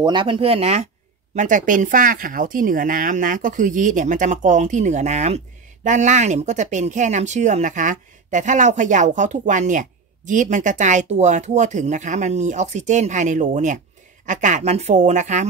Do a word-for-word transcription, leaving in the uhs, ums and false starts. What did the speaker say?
นะเพื่อนๆนะ มันจะเป็นฝ้าขาวที่เหนือน้ำนะก็คือยีสต์เนี่ยมันจะมากองที่เหนือน้ำด้านล่างเนี่ยมันก็จะเป็นแค่น้ำเชื่อมนะคะแต่ถ้าเราเขย่าเขาทุกวันเนี่ยยีสต์มันกระจายตัวทั่วถึงนะคะมันมีออกซิเจนภายในโหลเนี่ย อากาศมันโฟนะคะ